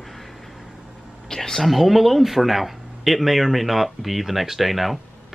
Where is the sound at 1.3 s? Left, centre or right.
Centre.